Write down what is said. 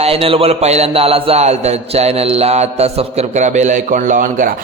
चॅनलवर पहिल्यांदा आला असाल तर चॅनलला आता सबस्क्राईब करा, बेल आयकॉनला ऑन करा.